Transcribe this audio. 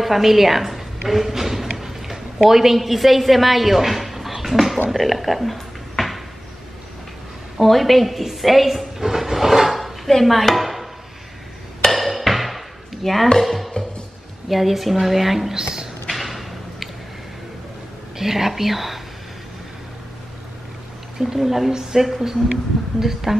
Familia, hoy 26 de mayo. Ay, no pondré la carne. Hoy 26 de mayo. Ya 19 años. Qué rápido. Siento los labios secos, ¿no? ¿Dónde están?